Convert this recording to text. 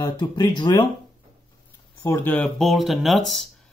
To pre-drill for the bolt and nuts.